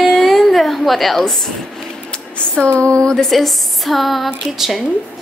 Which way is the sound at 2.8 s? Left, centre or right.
Centre.